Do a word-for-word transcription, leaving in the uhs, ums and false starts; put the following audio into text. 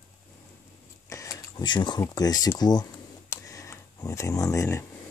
Очень хрупкое стекло в этой модели.